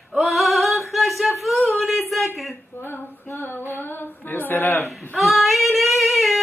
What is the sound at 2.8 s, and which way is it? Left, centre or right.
Female singing, left.